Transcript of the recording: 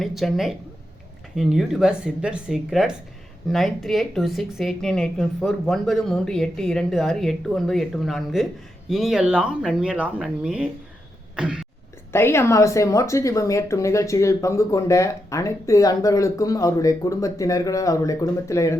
Chennai. In YouTuber Siddhar Secrets 9382689814 9382689814. இனி எல்லாம் நன்மையெல்லாம் நன்மையே. தை அமாவாசை மோட்ச தீபம் ஏற்றும் நிகழ்ச்சியில் பங்கு கொண்ட அனைத்து அன்பர்களுக்கும், அவருடைய குடும்பத்தினர்கள், அவருடைய குடும்பத்தில்.